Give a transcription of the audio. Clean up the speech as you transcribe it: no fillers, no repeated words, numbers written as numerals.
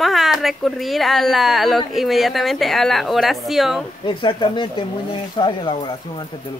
Vamos a recurrir inmediatamente a la oración. Exactamente, es muy necesaria la oración antes de los